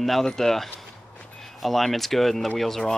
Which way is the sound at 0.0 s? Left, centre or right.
Centre.